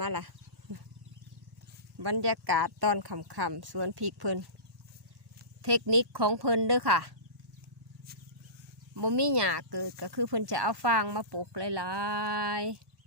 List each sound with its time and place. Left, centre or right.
0.0 s speech: right
2.0 s speech: right
5.8 s speech: right
9.0 s speech: right